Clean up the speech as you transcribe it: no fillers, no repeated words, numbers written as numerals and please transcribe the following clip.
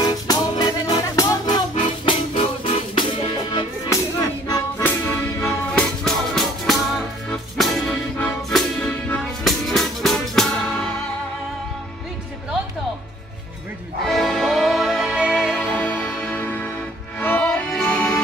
Lo beverò da corno qui dentro di me. Vino, vino, eccolo qua. Vino, vino, e vino qua. Luigi, sei pronto? Olè.